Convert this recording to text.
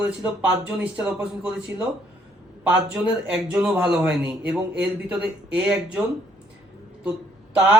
করেছিল, 5 জন star operation করেছিল, 5 জনের একজনও ভালো হয়নি এবং এর ভিতরে একজন। তো তার।